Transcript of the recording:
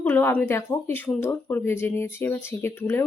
আমি দেখো কি সুন্দর করে ভেজে নিয়েছি। এবার ছেঁকে তুলেও।